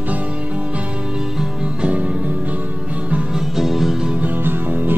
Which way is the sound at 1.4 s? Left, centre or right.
Right.